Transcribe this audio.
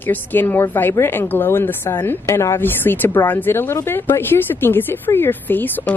Your skin more vibrant and glow in the sun, and obviously to bronze it a little bit. But here's the thing, is it for your face